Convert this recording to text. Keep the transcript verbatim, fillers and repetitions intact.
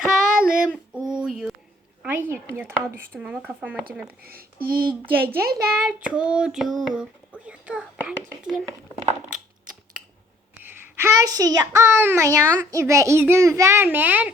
Bakalım uyu. Ay, yatağa düştüm ama kafam acımadı. İyi geceler çocuğum. Uyudu, ben gideyim. Her şeyi almayan ve izin vermeyen.